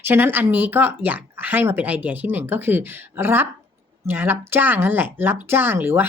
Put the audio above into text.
ฉะนั้นอันนี้ก็อยากให้มาเป็นไอเดียที่หนึ่งก็คือรับนะรับจ้างนั่นแหละ รับจ้างหรือว่า